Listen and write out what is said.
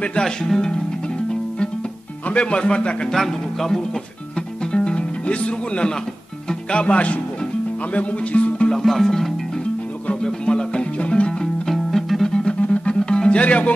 Bɛ taa su, an bɛ marifa ta ka taa dogo kaburu kɔfɛ. Ni suruku nana k'a b'a su bɔ, an bɛ mugu ci suruku la, an b'a faga. N'o kɔrɔ bɛ kuma la ka jɔ. Jariya ko.